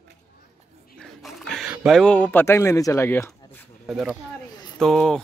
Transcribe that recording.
भाई वो पतंग लेने चला गया इधर। तो।